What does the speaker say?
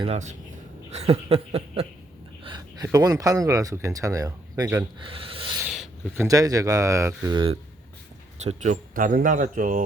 나왔습니다. 요거는 파는 거라서 괜찮아요. 그러니까 그 근자에 제가 그 저쪽 다른 나라 쪽.